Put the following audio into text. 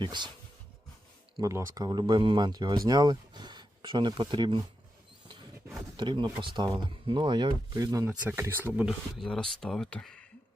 Будь ласка, в будь-який момент його зняли, якщо не потрібно. Потрібно, поставили. Ну, а я відповідно на це крісло буду зараз ставити.